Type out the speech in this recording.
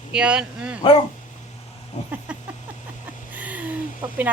Yun. Pag.